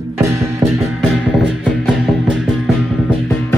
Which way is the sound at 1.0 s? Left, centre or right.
Centre.